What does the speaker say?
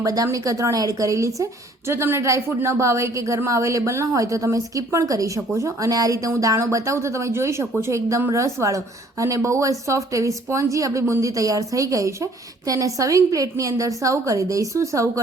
બદામની કતરણ add કરેલી છે. જો તમને ડ્રાયફ્રૂટ ન ભાવે કે ઘરમાં અવેલેબલ ન હોય તો તમે સ્કીપ પણ કરી શકો છો. અને આ રીતે હું દાણો બતાવું તો તમે જોઈ શકો છો, એકદમ રસવાળો અને બહુ જ સોફ્ટ એવી સ્પોન્જી આપણી બુંદી તૈયાર થઈ ગઈ છે. તેને સર્વિંગ પ્લેટની અંદર સર્વ કરી દઈશું. સર્વ.